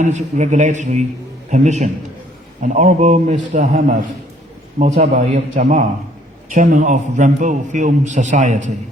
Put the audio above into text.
Energy Regulatory Commission, and Honorable Mr. Ahmad Mojtaba Jamal, Chairman of Rainbow Film Society.